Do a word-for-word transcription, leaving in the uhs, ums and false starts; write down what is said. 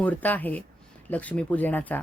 मुहूर्त आहे लक्ष्मीपूजनाचा.